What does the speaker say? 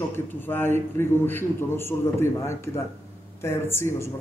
Ciò che tu fai riconosciuto non solo da te ma anche da terzi, ma soprattutto.